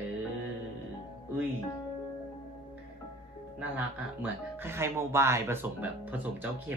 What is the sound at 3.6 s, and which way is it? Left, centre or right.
Speech, centre.